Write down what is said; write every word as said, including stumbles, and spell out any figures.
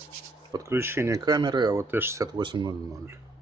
Подключение камеры А В Т шестьдесят восемь ноль ноль.